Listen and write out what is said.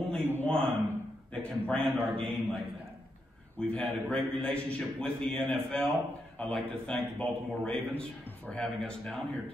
Only one that can brand our game like that. We've had a great relationship with the NFL. I'd like to thank the Baltimore Ravens for having us down here.